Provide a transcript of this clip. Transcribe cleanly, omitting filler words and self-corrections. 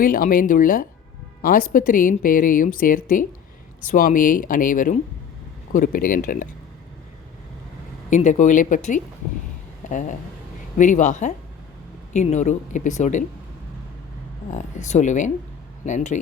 அமைந்துள்ள ஆஸ்பத்திரியின் பெயரையும் சேர்த்தே சுவாமியை அனைவரும் குறிப்பிடுகின்றனர். இந்த கோயிலை பற்றி விரிவாக இன்னொரு எபிசோடில் சொல்லுவேன். நன்றி.